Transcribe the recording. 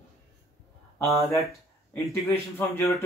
That integration from 0 to